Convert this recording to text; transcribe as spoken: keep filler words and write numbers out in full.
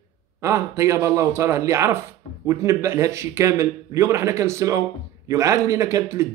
آه طيب الله ثراه، اللي عرف وتنبأ لهذا الشيء كامل. اليوم راه حنا كنسمعوا، اليوم عاد ولينا كنتلذ.